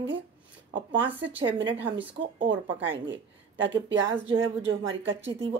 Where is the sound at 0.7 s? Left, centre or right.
Right.